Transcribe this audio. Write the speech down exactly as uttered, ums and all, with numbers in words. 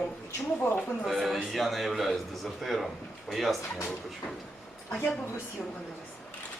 Чому ви опинилися в Росії? Е, Я не являюсь дезертиром. Пояснення ви почуєте. А як ви в Росії опинилися?